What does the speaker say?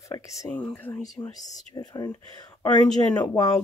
Focusing because I'm using my stupid phone. Orange and Wild.